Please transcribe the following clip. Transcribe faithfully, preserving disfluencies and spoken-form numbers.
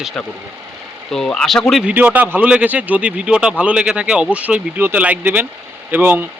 চেষ্টা করব। তো আশা করি ভিডিওটা ভালো লেগেছে। যদি ভিডিওটা ভালো লেগে থাকে, অবশ্যই ভিডিওতে লাইক দেবেন এবং।